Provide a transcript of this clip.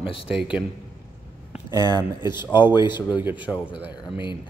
Mistaken. And it's always a really good show over there. I mean,